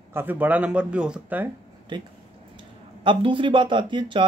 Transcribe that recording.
काफ़ी बड़ा नंबर भी हो सकता है, ठीक। अब दूसरी बात आती है 4।